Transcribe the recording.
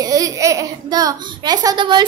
The rest of the world.